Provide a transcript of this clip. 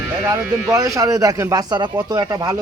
11 দিন বয়স। আর এই দেখেন বাচ্চারা কত একটা ভালো।